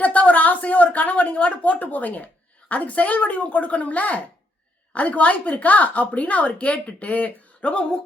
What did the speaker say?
ஒரு ஆசையோ ஒரு கனவை நீங்க வாட்டு போட்டு போவீங்க, அதுக்கு செயல் வடிவம் கொடுக்கணும்ல, அதுக்கு வாய்ப்பு இருக்கா அப்படின்னு அவர் கேட்டுட்டு ரொம்ப.